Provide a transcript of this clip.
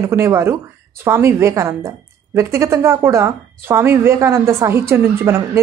అనుకునేవారు స్వామి వివేకానంద. వ్యక్తిగతంగా కూడా స్వామి వివేకానంద సాహిత్యం నుంచి మనం.